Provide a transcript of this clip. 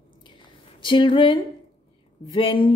Children, when